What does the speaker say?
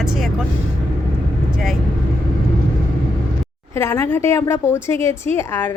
আছি এখন যাই। রানাঘাটে আমরা পৌঁছে গেছি। আর